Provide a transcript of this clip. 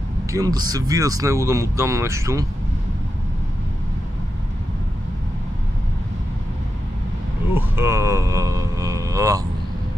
Отивам да се вия с него, да му дам нещо. Оха.